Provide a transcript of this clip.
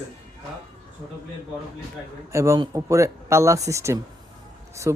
এবং উপরে পাল্লা সিস্টেম।